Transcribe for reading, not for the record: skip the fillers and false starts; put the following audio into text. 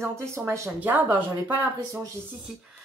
Sur ma chaîne. Ah ben j'avais pas l'impression, j'ai dit si si.